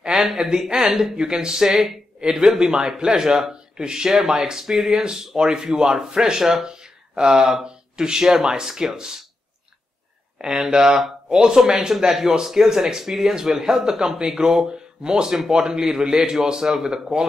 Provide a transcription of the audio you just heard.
And at the end, you can say, it will be my pleasure to share my experience, or if you are fresher, to share my skills. And also mention that your skills and experience will help the company grow. Most importantly, relate yourself with a quality.